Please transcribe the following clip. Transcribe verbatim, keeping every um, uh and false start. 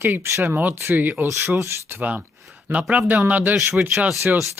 Przemocy i oszustwa. Naprawdę nadeszły czasy ostateczne.